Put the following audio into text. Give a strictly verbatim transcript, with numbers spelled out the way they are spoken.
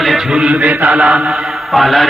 ঝুলবে তালা পালার।